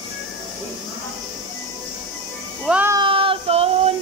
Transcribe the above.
Wow! So